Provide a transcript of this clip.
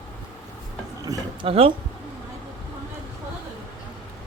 আসো।